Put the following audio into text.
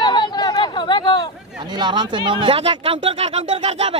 अनिल आराम से नो में जा जा काउंटर कर जाबे।